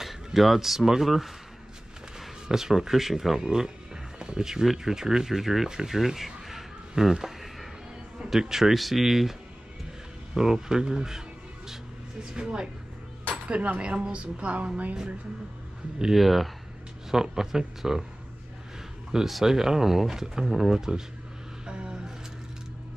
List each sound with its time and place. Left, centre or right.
0.0 s speech: centre
10.3 s a sound: centre
12.2 s speech: right
13.3 s a woman's voice: right
16.2 s speech: centre
19.1 s speech: centre
21.6 s vehicle: right